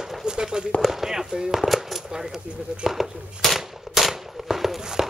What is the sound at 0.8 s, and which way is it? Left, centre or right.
Speech, centre.